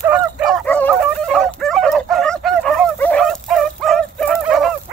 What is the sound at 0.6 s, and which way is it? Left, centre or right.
Dog, centre.